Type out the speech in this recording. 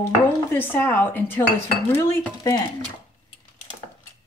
Roll this out until it's really thin.